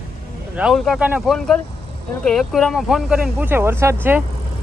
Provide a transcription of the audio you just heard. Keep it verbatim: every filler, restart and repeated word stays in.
રાહુલ કાકાને ફોન કર, એમ કે એકુરામાં ફોન કરીને પૂછે વરસાદ છે.